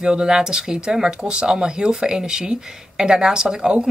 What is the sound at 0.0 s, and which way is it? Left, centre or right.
Speech, right.